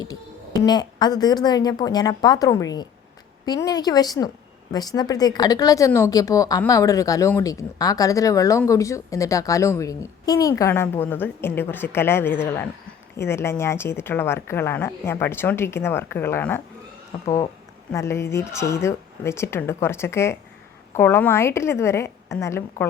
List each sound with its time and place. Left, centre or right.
0.6 s speech: centre